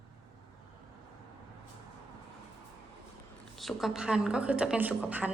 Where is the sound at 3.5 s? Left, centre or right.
Centre.